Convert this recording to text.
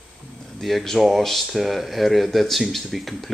The exhaust area, that seems to be